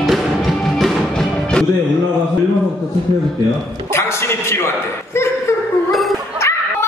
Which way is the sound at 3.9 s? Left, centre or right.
Left.